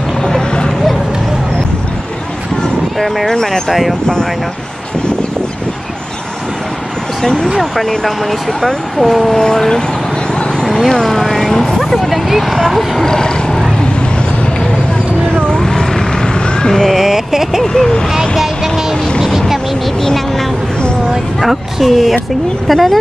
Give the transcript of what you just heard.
Pero meron man na tayong pang ano. Tapos andun yung kanilang municipal hall. Ayan. Hi guys, ngayon bibili kami ni Tinang ng food. Okay, sige. Tara na.